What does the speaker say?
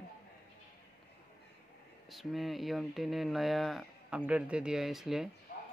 इसमें UMT ने नया अपडेट दे दिया है, इसलिए।